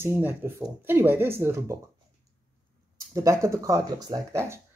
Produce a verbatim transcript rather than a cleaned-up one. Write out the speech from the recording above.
Seen that before. Anyway, there's the little book. The back of the card looks like that.